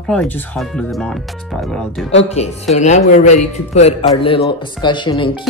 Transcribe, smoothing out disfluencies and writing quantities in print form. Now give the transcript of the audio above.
Probably just hot glue them on. That's probably what I'll do. Okay, so now we're ready to put our little escutcheon and key.